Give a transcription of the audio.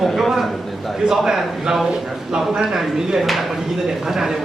ผมก็ว่าคือซอฟต์แวร์เราก็พัฒนาอยู่เรื่อยๆครับแต่บางทีอินเทอร์เน็ตพัฒนาเร็ว